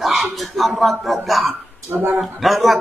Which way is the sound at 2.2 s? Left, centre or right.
Centre.